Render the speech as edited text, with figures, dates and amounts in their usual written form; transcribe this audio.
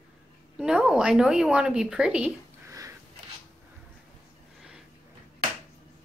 No, I know you want to be pretty.